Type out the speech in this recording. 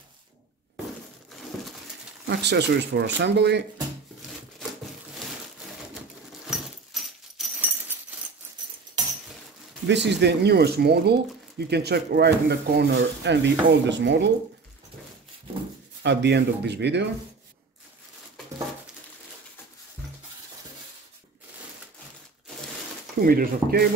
Accessories for assembly. This is the newest model. You can check right in the corner and the oldest model at the end of this video. 2 meters of cable.